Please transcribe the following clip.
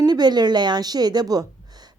Belirleyen şey de bu.